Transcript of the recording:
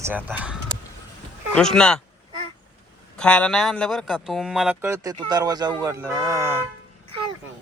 आता कृष्णा, खायला नाही आणलं बरं का तू. मला कळते, तू दरवाजा उघडला हा.